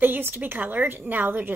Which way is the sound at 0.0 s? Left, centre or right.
Right.